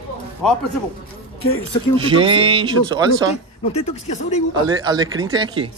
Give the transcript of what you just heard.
Ó, por exemplo, que isso aqui não tem Gente, olha só. Não tem intoxicação nenhuma. Alecrim tem aqui.